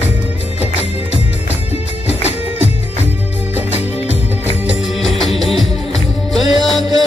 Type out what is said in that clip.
दया।